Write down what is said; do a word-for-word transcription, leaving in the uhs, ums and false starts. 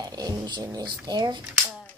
Engine is there. Uh,